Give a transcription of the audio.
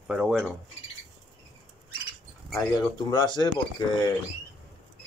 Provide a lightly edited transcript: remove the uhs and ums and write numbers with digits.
Pero bueno, hay que acostumbrarse porque.